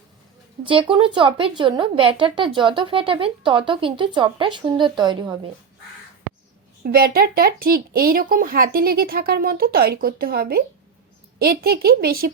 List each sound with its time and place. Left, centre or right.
0.6 s speech: centre
6.8 s speech: right